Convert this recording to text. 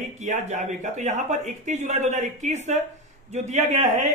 किया जाएगा। तो यहाँ पर 31 जुलाई 2021 जो दिया गया है।